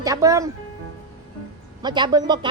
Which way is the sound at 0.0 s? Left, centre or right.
Centre.